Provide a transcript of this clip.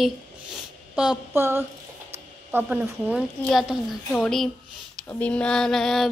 पापा ने फ़ोन किया था, सॉरी। अभी मैं।